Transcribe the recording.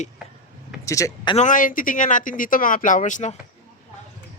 Chiche, ano nga yung titingnan natin dito, mga flowers, no?